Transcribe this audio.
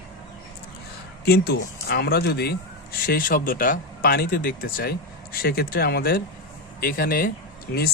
কিন্তু আমরা যদি সেই শব্দটা পানিতে দেখতে চাই, সেক্ষেত্রে আমাদের এখানে নিচ।